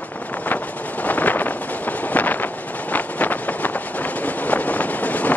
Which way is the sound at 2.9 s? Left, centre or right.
Left.